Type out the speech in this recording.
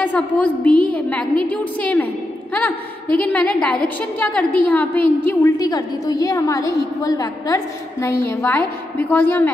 Suppose B magnitude same है, है ना, लेकिन मैंने डायरेक्शन क्या कर दी यहाँ पे, इनकी उल्टी कर दी, तो ये हमारे इक्वल वेक्टर्स नहीं है। वाई? Because यहाँ।